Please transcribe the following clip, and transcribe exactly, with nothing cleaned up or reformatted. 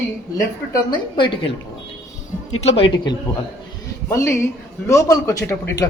Left turn అయి బయటికి వెళ్ళిపోవాలి. ఇట్లా బయటికి వెళ్ళిపోవాలి. మళ్ళీ లోపలికి వచ్చేటప్పుడు ఇట్లా.